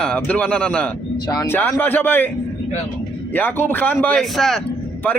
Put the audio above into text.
అబ్దుల్ మన్నాన్ అన్న, చాంద్ బాషా భాయ్, యాకూబ్ ఖాన్ భాయ్. సార్.